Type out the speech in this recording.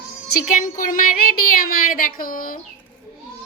Chicken korma ready আমার, দেখো।